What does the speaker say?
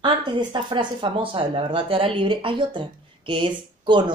Antes de esta frase famosa de la verdad te hará libre, hay otra, que es: